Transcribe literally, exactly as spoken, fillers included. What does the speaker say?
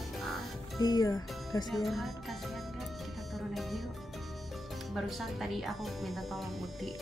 Ah, Iya, kasihan. Ya kan, kasihan kan. Kita turun aja yuk. Barusan tadi aku minta tolong Uti.